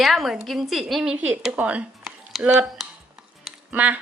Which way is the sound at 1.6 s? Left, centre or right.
Right.